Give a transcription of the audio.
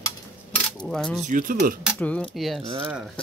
One, It's YouTuber. Two, yes.